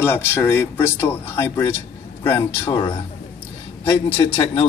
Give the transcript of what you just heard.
Luxury Bristol Hybrid Grand Tourer. Patented technology.